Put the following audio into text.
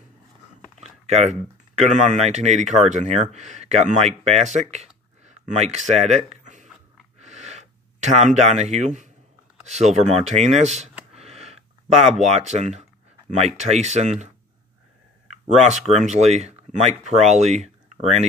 Got a good amount of 1980 cards in here. Got Mike Bacsik, Mike Sadek, Tom Donahue, Silver Martinez, Bob Watson, Mike Tyson, Ross Grimsley, Mike Prawley, Randy